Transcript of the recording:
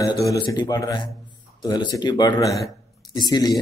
है तो वेलोसिटी बढ़ रहा है, तो वेलोसिटी बढ़ रहा है, इसीलिए।